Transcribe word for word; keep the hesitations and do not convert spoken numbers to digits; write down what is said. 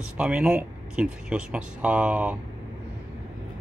すための金継ぎをしました。